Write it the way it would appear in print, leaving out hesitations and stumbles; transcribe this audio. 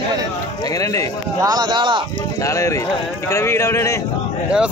എങ്ങനെയുണ്ട്? ചാള ചാള ചാളേറി. ഇവിടെ വീട് എവിടെയാണ്?